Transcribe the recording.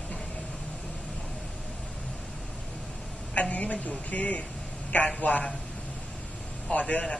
อันนี้มันอยู่ที่การวาง ออเดอร์นะ